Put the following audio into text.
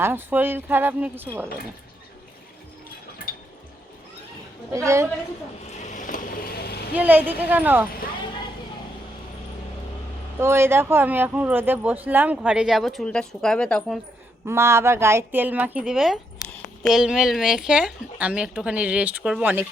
আর শরীর খারাপ নিয়ে কিছু বলো না। এই যে কি হলো এইদিকে কেন? তো এই দেখো আমি এখন রোদে বসলাম, ঘরে যাব, চুলটা শুকাবে, তখন মা আবার গায়ে তেল মাখিয়ে দিবে। তেল মেল মেখে আমি একটুখানি রেস্ট করবো অনেক।